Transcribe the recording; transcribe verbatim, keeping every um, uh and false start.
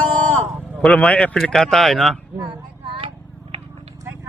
ผลไม้แอฟริกาใต้เนาะ คล้ายๆ